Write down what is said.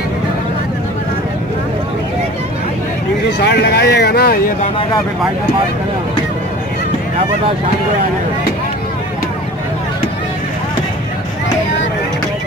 360 लगाइएगा ना ये दाना का, फिर भाई से बात करें, क्या पता शाम को आ जाए।